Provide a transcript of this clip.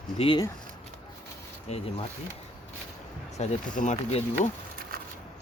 দিয়ে এই যে মাটি সাইডের থেকে মাটি দিয়ে দিব।